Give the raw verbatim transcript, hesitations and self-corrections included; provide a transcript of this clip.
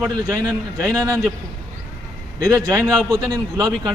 పార్టీలో జాయిన్ అయిన జాయిన్ అయినా అని చెప్పు. లేదా జాయిన్ కాకపోతే నేను గులాబీ.